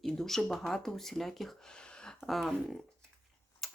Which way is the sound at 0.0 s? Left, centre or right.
Centre.